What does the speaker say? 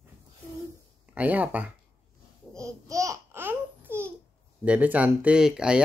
Ayah apa? Dede cantik. Dede cantik. Ayah.